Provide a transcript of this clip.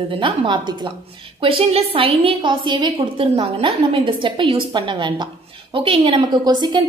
இருந்ததுன்னா மாத்திக்கலாம். கொஸ்டின்ல சைன் ஏ காஸ் ஏவே கொடுத்துருந்தாங்கன்னா நம்ம இந்த ஸ்டெப்பை யூஸ் பண்ண வேண்டாம். ஓகே, இங்க நமக்கு கொசிக்கன்.